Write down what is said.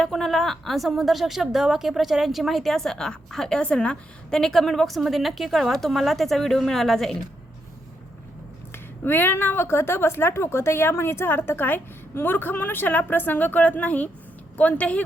कोणाला समुदर्शक शब्द, वाक्यप्रचार यांची माहिती हवी असेल ना, त्यांनी कमेंट बॉक्समध्ये नक्की कळवा, तुम्हाला त्याचा व्हिडिओ मिळाला जाईल. वेळ ना वखत बसला ठोकत या म्हणीचा अर्थ काय? मूर्ख मनुष्याला प्रसंग कळत नाही. कोणत्याही.